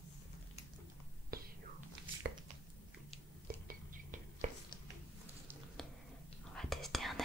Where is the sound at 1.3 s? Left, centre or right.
Right.